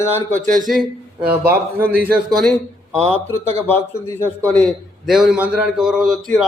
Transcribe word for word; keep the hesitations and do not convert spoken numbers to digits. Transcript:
దానికి వచ్చేసి ఆ, బాప్తిసం తీసేసుకొని, ఆతృతగా బాప్తిసం తీసేసుకొని దేవుని మందిరానికి ఒక రోజు వచ్చి.